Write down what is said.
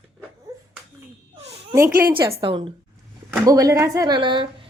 నేను క్లీన్ చేస్తా ఉండు. బొబ్బలు రాసా నాన్న.